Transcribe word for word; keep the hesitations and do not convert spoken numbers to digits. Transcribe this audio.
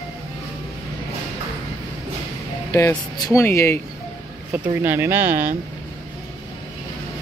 That's twenty-eight for three ninety-nine.